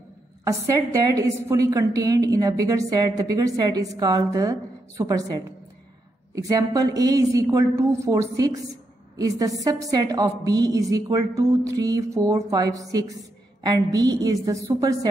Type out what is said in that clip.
A set that is fully contained in a bigger set, the bigger set is called the superset. Example, A is equal to 4, 6 is the subset of B is equal to 3, 4, 5, 6, and B is the superset.